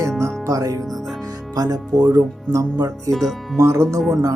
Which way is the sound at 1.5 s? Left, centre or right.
Right.